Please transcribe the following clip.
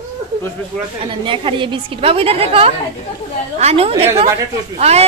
अनन्या खा रही है बिस्किट। बाबू इधर देखो, अनु देखो।